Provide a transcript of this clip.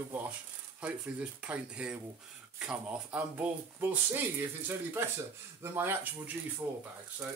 Wash. Hopefully this paint here will come off, and we'll see if it's any better than my actual G4 bag. So.